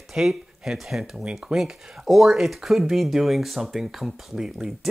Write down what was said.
Tape, hint, hint, wink, wink, or it could be doing something completely